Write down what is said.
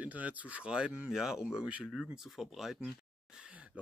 Internet zu schreiben, ja, um irgendwelche Lügen zu verbreiten.